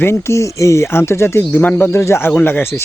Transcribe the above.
Even কি এই আন্তর্জাতিক বিমানবন্দরে যে আগুন লাগাইছে।